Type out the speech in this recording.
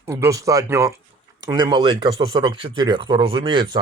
Достатньо немаленька, 144, хто розуміється.